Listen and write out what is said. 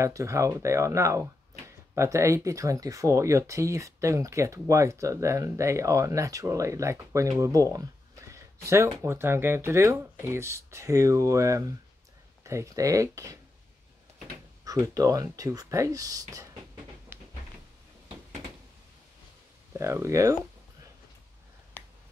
To how they are now. But the AP24, your teeth don't get whiter than they are naturally, like when you were born. So what I'm going to do is to take the egg, put on toothpaste. There we go.